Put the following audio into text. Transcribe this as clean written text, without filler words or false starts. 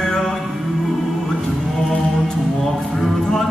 You don't walk through the